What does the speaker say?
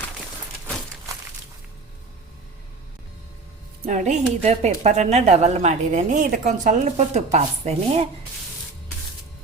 ನೋಡಿ, ಇದು ಪೇಪರನ್ನು ಡಬಲ್ ಮಾಡಿದ್ದೇನೆ. ಇದಕ್ಕೊಂದು ಸ್ವಲ್ಪ ತುಪ್ಪ ಹಾಕ್ತೇನೆ.